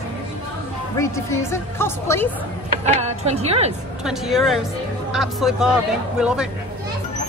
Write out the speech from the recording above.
Reed diffuser, cost please? 20 euros. 20 euros. Absolute bargain. We love it.